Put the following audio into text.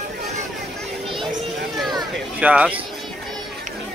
Сейчас.